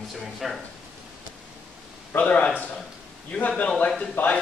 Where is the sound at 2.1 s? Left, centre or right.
Left.